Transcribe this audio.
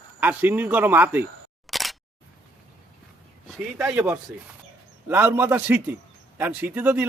আর সিন্নির গরম হাতে। শীত আইয়ে পড়ছে, লাউর মজা শীতে। এখন শীতে যদি।